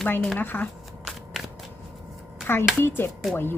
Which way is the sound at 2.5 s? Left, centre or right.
Left.